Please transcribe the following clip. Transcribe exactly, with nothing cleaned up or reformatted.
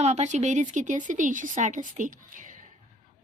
मापाची बेरीज किती असते? तीनशे साठ असते.